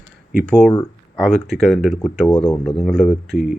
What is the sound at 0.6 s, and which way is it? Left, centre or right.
Speech, centre.